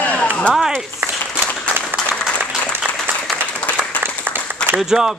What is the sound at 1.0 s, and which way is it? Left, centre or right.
Applause, right.